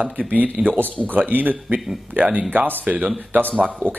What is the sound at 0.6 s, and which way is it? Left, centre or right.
Speech, right.